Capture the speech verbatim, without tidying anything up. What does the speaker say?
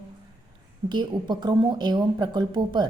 के उपक्रमों एवं प्रकल्पों पर।